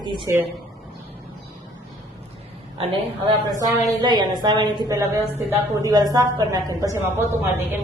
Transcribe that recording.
છે. અને હવે આપણે સાવેણી લઈ અને સાવેણીથી પહેલા વ્યવસ્થિત આખું દિવાલ સાફ કરી નાખીને પછી એમાં પોતું મારી દઈએ. કેમ.